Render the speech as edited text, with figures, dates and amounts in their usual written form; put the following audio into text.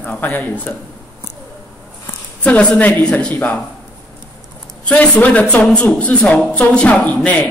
啊，换一下颜色，这个是内皮层细胞。所以所谓的中柱是从周鞘以内。